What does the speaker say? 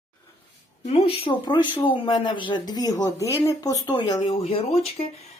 Ну що, пройшло у мене вже 2 години, постояли огірочки.